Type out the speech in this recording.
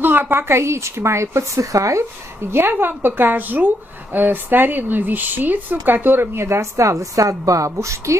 Ну а пока яички мои подсыхают, я вам покажу старинную вещицу, которая мне досталась от бабушки.